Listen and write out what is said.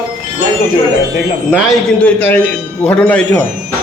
নাই, কিন্তু এই ঘটনা এটি হয়।